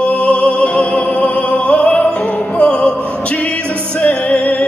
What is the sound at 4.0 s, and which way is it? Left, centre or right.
Music, left.